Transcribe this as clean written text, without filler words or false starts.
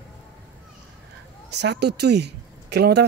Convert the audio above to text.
Satu cuy, kilometer.